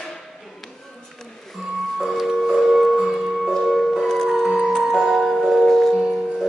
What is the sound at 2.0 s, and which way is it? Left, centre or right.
Music, centre.